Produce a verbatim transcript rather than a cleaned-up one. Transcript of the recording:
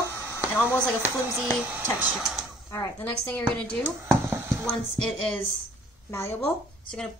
and almost like a flimsy texture. All right, the next thing you're gonna do, once it is malleable, so you're gonna